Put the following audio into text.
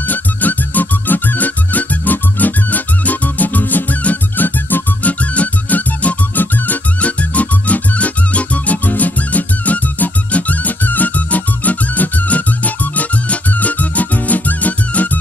(no speech)